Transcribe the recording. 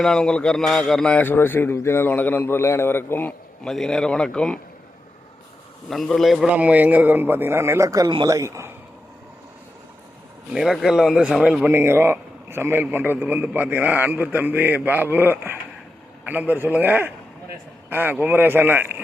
நான் உங்கள் Karuna Suresh YouTube channel. வணக்கம் நண்பர்களே, அனைவருக்கும் மதிய நேர வணக்கம். நண்பர்களே, இப்போ நம்ம எங்கே இருக்கிறோன்னு பார்த்தீங்கன்னா நிலக்கல் மலை. நிலக்கல்ல வந்து சமையல் பண்ணிக்கிறோம். சமையல் பண்ணுறதுக்கு வந்து பார்த்தீங்கன்னா அன்பு தம்பி பாபு, அண்ணன் பேர் சொல்லுங்கள். குமரேசன்.